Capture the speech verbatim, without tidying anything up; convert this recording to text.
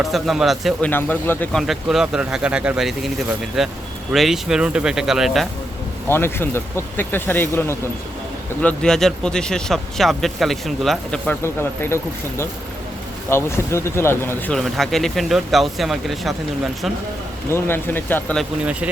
WhatsApp number আছে, ওই নাম্বারগুলোতে contact করেও আপনারা ঢাকা, ঢাকার বাইরে থেকে নিতে পারবেন। এটা রেডিশ মেরুন টাইপের একটা কালার, এটা অনেক সুন্দর। প্রত্যেকটা শাড়ি এগুলো নতুন, এগুলো দুই হাজার পঁচিশের সবচেয়ে আপডেট কালেকশনগুলো। এটা পার্পল কালারটা, এটাও খুব সুন্দর। তো অবশ্যই দ্রুত চলে আসবেন আমাদের শোরুমে, ঢাকা এলিফেন্ট রোড, গাউসিয়া মার্কেটের সাথে নূর ম্যানশন, নূর ম্যানশনের চারতলায় পূর্ণিমা শাড়ি।